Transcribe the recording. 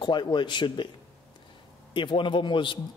Quite what it should be. If one of them was